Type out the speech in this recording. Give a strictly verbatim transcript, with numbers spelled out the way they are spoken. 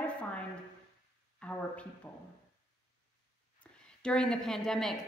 To find our people. During the pandemic,